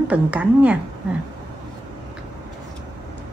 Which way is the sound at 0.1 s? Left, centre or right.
Centre.